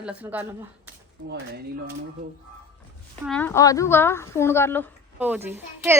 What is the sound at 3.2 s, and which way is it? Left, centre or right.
A woman's voice, centre.